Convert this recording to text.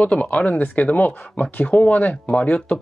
こともあるんですけども、基本はね、マリオット